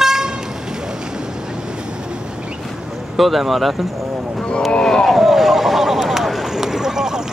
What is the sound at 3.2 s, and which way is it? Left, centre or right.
Speech, centre.